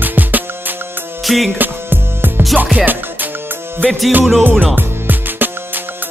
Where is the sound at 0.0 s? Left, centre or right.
Right.